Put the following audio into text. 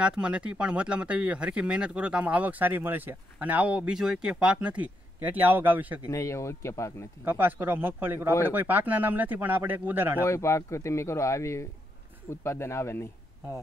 હાથમાં નથી, પણ મતલબ તમે હરખી મહેનત કરો તો આમાં આવક સારી મળે છે. અને આવો બીજો એક પાક નથી કે એટલી આવક આવી શકે. નહીં, એવો એક પાક નથી. કપાસ કરો, મગફળી કરો, આપણે કોઈ પાકના નામ નથી, પણ આપણે એક ઉદાહરણ. કોઈ પાક તમે કરો આવી ઉત્પાદન આવે નહીં.